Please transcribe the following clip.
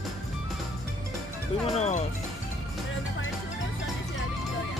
Fuímonos. Pero los mejores churros son de Ciudad Victoria.